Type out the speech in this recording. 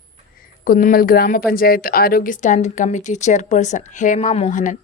Kunnummal ഗ്രാമപഞ്ചായത്ത് ആരോഗ്യ standing committee chairperson Hema Mohanan.